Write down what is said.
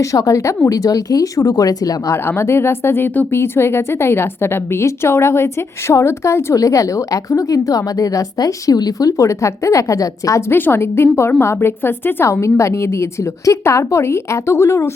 সকালটা মুড়ি জল খেয়েই শুরু করেছিলাম। আর আমাদের রাস্তা যেহেতু পিচ হয়ে গেছে, তাই রাস্তাটা বেশ চওড়া হয়েছে। শরৎকাল চলে গেলেও এখনো কিন্তু আমাদের রাস্তায় শিউলি ফুল পড়ে থাকতে দেখা যাচ্ছে। আজ বেশ অনেকদিন পর মা ব্রেকফাস্টে চাউমিন বানিয়ে দিয়েছিল। ঠিক তারপরেই এতগুলো।